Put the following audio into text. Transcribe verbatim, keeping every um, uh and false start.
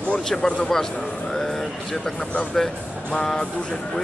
Sporcie bardzo ważna, e, gdzie tak naprawdę ma duży wpływ.